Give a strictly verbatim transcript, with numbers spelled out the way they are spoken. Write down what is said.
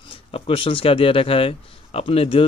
अब क्वेश्चन क्या दिया रखा है, अपने दिल।